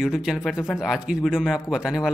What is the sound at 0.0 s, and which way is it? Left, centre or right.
Speech, centre.